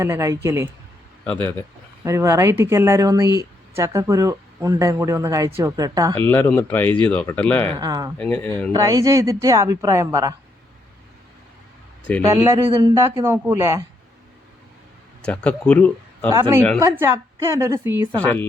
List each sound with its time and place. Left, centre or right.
0.0 s speech: centre
1.2 s speech: centre
2.0 s speech: centre
6.1 s speech: centre
7.8 s speech: centre
8.2 s speech: centre
8.7 s speech: centre
12.2 s speech: centre
15.2 s speech: centre
16.3 s speech: centre